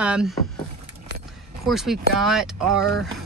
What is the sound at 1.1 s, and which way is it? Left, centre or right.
Keys jangling, right.